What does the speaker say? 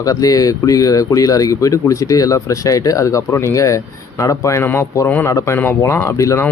பக்கத்துலேயே குளியல் அறைக்கு போயிட்டு குளிச்சுட்டு எல்லாம் ஃப்ரெஷ் ஆகிட்டு அதுக்கப்புறம் நீங்கள் நடப்பயணமாக போகிறவங்க நடப்பயணமாக போகலாம். அப்படி இல்லைனா.